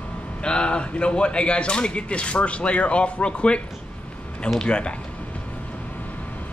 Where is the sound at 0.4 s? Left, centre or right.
Left.